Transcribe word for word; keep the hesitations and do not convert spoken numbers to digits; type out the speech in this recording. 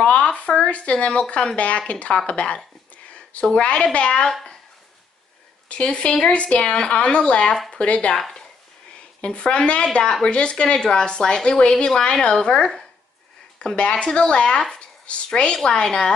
Draw first, and then we'll come back and talk about it. So right about two fingers down on the left, put a dot. And from that dot, we're just gonna draw a slightly wavy line over, come back to the left, straight line up.